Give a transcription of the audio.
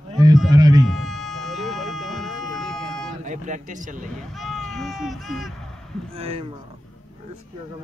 Is arriving. भाई practice चल रही है।